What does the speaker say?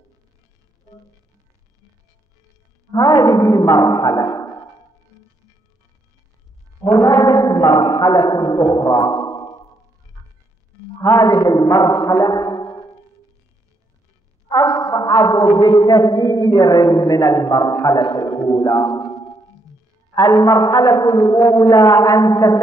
هذه مرحلة، هنالك مرحلة أخرى. هذه المرحلة أصعب بكثير من المرحلة الأولى. المرحلة الأولى أنت.